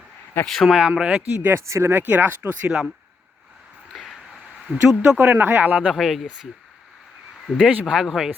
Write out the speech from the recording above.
এক সময় আমরা একই দেশ ছিলাম, একই রাষ্ট্র ছিলাম, যুদ্ধ করে না হয় আলাদা হয়ে গেছি, দেশ ভাগ হয়েছে।